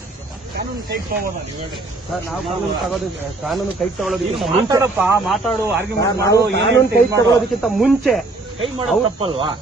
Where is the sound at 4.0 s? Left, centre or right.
Centre.